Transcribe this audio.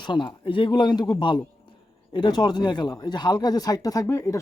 না, এই যে এগুলো কিন্তু খুব ভালো। এটা হচ্ছে অরিজিনাল কালার। এই যে হালকা যে সাইডটা থাকবে এটা।